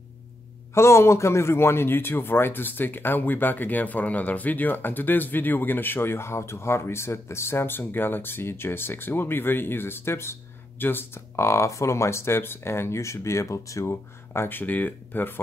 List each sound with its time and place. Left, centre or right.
0.7 s a man's voice: left